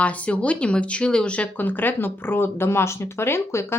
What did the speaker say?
А сьогодні ми вчили вже конкретно про домашню тваринку, яка